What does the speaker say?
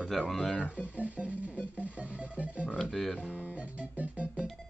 That one there. What I did.